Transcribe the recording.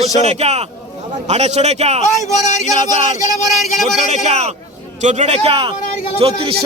টাকা, 2800 টাকা, 3000, 14 টাকা, 14 টাকা, 3400।